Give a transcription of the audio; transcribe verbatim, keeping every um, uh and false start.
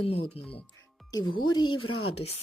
Одному і в горі, і в радості.